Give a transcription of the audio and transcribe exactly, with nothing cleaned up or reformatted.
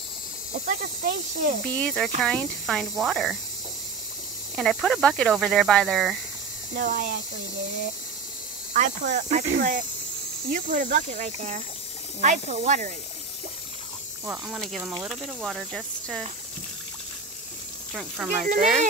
It's like a spaceship. Bees are trying to find water. And I put a bucket over there by their... No, I actually did it. I put, I put, you put a bucket right there. Yeah. I put water in it. Well, I'm gonna give them a little bit of water just to drink from right there.